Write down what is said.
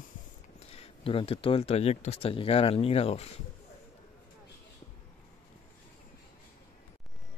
Durante todo el trayecto hasta llegar al mirador.